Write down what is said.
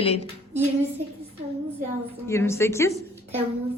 28 Temmuz yazdım. 28 Temmuz.